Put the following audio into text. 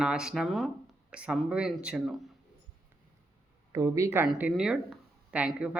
నాశనము సంభవించును. To be continued. Thank you.